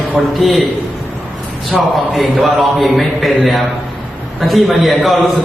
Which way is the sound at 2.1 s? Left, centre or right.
Centre.